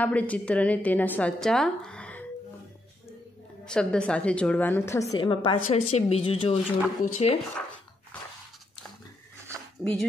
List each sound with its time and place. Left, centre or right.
0.0 s a woman's voice: centre
3.6 s a woman's voice: centre; by 7.3 s left
9.8 s a woman's voice: centre